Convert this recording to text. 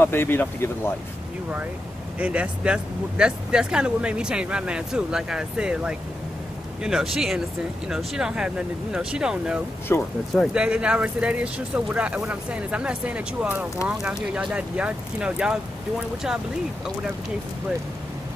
Baby enough to give it life. You right. And that's kind of what made me change my mind too. Like I said, like, you know, she innocent. You know, she don't have nothing. You know, she don't know. Sure. That's right. That, and I already said that is true. So what I'm saying is, I'm not saying that you all are wrong out here. Y'all not, y'all, you know, y'all doing what y'all believe or whatever the case is. But